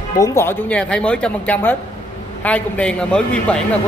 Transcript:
Bốn vỏ chủ nhà thay mới 100% hết. Hai cụm đèn là mới nguyên bản nè cô.